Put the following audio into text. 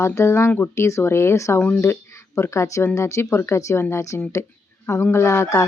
அதை தான் குட்டீஸ் ஒரே சவுண்டு, பொருட்காட்சி வந்தாச்சு பொருட்காட்சி வந்தாச்சுன்ட்டு. அவங்களுக்காக.